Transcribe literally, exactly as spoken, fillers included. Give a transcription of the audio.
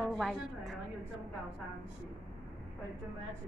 White. 醫生同你講要針灸三次，佢最尾一次。